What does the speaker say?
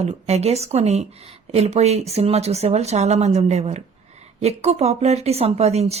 ఎగేసుకొని వెళ్ళిపోయి సినిమా చూసేవాళ్ళు చాలామంది ఉండేవారు. ఎక్కువ పాపులారిటీ సంపాదించి.